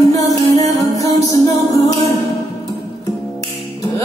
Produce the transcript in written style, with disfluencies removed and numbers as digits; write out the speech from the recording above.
Nothing ever comes to no good.